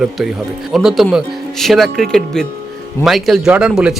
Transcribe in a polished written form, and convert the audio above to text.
তৈরি হবে। অন্যতম সেরা ক্রিকেটবিদ মাইকেল জর্ডান বলেছেন।